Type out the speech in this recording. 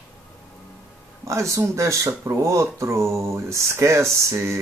Mas um deixa para o outro, esquece.